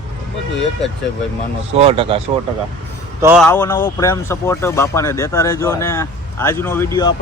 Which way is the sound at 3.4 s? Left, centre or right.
Centre.